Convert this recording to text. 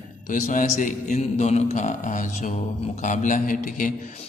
तो इस वजह से इन दोनों का जो मुकाबला है, ठीक है।